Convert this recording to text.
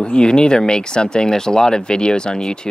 You can either make something, there's a lot of videos on YouTube.